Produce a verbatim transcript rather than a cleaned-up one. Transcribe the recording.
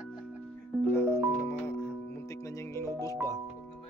Wala, ano na mga muntik na niyang inubos ba? Huwag naman.